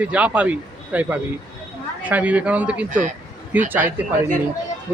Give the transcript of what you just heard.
যা পাবি তাই পাবি। স্বামী বিবেকানন্দ কিন্তু কিছু চাইতে পারেননি।